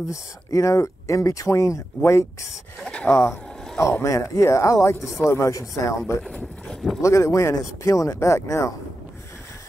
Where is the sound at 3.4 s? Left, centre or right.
Centre.